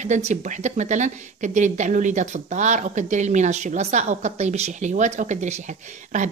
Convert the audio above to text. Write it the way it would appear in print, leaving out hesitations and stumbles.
انت بوحدك مثلا كديري الدعم للوليدات في الدار، أو كديري ال ménage في بلاصة، أو كطيبي شي حليوات، أو كديري شي حاجة. راه.